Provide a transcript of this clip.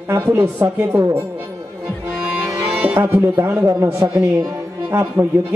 आफूले सकेको, आफूले दान गर्न सक्ने आफ्नो योग्य।